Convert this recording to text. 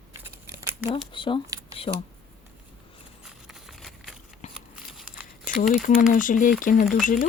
Да, все, все. Чоловік у мене желейки не дуже любить.